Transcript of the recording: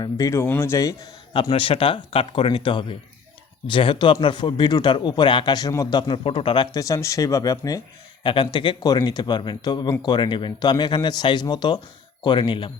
Video অনুযায়ী আপনার সেটা কাট করে নিতে হবে। যেহেতু আপনার ভিডিওটার উপরে আকাশের মধ্যে আপনার ফটোটা রাখতে চান, সেইভাবে আপনি এখান থেকে করে নিতে পারবেন তো এবং করে নেবেন। তো আমি এখানে সাইজ মতো করে নিলাম।